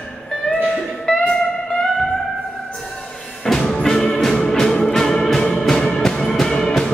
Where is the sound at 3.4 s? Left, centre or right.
Centre.